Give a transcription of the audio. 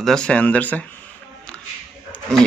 10 है अंदर से।